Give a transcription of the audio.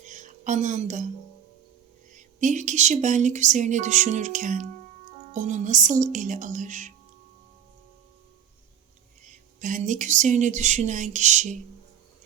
Ananda, bir kişi benlik üzerine düşünürken onu nasıl ele alır? Benlik üzerine düşünen kişi